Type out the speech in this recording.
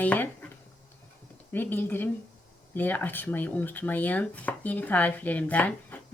Ve bildirimleri açmayı unutmayın. Yeni tariflerimden.